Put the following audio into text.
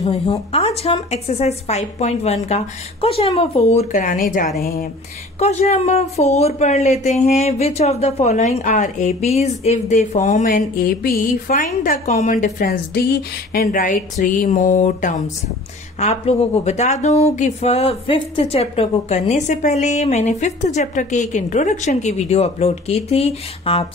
हुई हूँ। आज हम एक्सरसाइज 5.1 का क्वेश्चन नंबर 4 कराने जा रहे हैं। क्वेश्चन नंबर 4 पढ़ लेते हैं। Which of the following are APs? If they form an AP, find the common difference D and write 3 more terms. आप लोगों को बता दूं कि फिफ्थ चैप्टर को करने से पहले मैंने फिफ्थ चैप्टर के एक इंट्रोडक्शन की वीडियो अपलोड की थी। आप